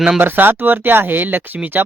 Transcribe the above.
Number 7 वरती आहे लक्ष्मीच्या.